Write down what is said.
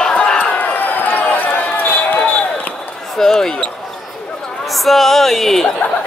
4-2-1啊，4-2-1。